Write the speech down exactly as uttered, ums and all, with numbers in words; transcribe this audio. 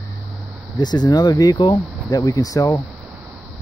This is another vehicle that we can sell.